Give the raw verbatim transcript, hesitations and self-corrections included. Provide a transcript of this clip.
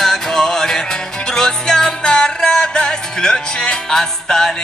Горе, друзьям на радость ключи остались.